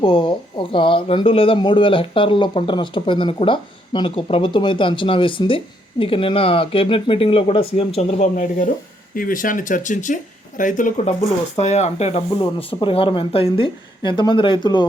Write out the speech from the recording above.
ఒక 2 లేదా 3 వేల హెక్టార్లలో పంట నష్టపోయిందని కూడా మనకు ప్రభుత్వం అయితే అంచనా వేసింది. ఇక నిన్న కేబినెట్ మీటింగ్లో కూడా సీఎం చంద్రబాబు నాయుడు గారు ఈ విషయాన్ని చర్చించి రైతులకు డబ్బులు వస్తాయా అంటే డబ్బులు నష్టపరిహారం ఎంత అయింది, ఎంతమంది రైతులు